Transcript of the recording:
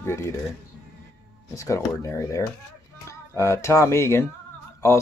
Good either. It's kind of ordinary there. Tom Egan,